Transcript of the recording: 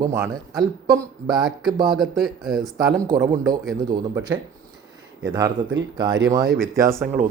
രൂപമാണ്. അല്പം ബാക്ക് ഭാഗത്ത് സ്ഥലം കുറവുണ്ടോ എന്ന് തോന്നും. പക്ഷേ യഥാർത്ഥത്തിൽ കാര്യമായ വ്യത്യാസങ്ങളൊന്നും.